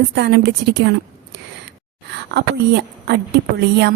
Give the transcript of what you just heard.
സ്ഥാനം പിടിച്ചിരിക്കുകയാണ്. അപ്പോൾ ഈ അടിപൊളി.